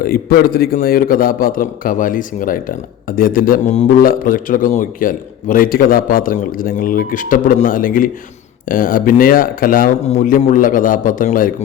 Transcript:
ഇപ്പോൾ എടുത്തിരിക്കുന്ന ഈ ഒരു കഥാപാത്രം കവാലി സിംഗറായിട്ടാണ്. അദ്ദേഹത്തിന്റെ മുമ്പുള്ള പ്രൊജക്റ്റുകളൊക്കെ നോക്കിയാൽ വെറൈറ്റി കഥാപാത്രങ്ങൾ, ജനങ്ങൾക്ക് ഇഷ്ടപ്പെടുന്ന അല്ലെങ്കിൽ അഭിനയ കലാമൂല്യമുള്ള കഥാപാത്രങ്ങളായിരിക്കും.